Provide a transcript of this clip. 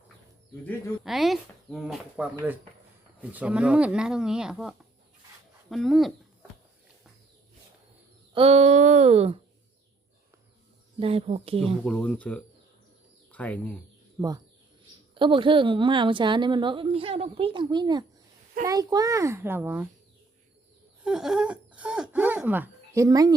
ดูดิดู ไอ้ มันมากวาดมาเลยเป็นสอง แต่มันมืดนะตรงนี้อ่ะพ่อ มันมืด เออ ได้พอเกียง ดูกูรู้เจอไข่นี่ บ่เออบอกเธอมาเมื่อเช้าเนี่ยมันบอกมีห้าดอกปีดังปีเนี่ยได้กว่าเราบอกว่ะเห็นไหม